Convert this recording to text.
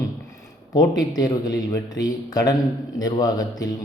போட்டித் தேர்வுகளில் வெற்றி, கடன் நிர்வாகத்தில்.